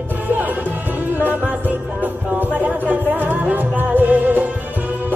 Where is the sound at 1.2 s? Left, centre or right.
Right.